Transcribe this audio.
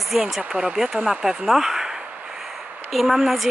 Zdjęcia porobię, to na pewno. I mam nadzieję,